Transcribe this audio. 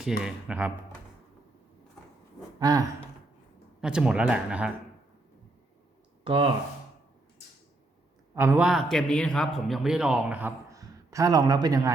เคนะครับ น่าจะหมดแล้วแหละนะฮะ ก็ เอาเป็นว่าเกมนี้นะครับ ผมยังไม่ได้ลองนะครับ ถ้าลองแล้วเป็นยังไง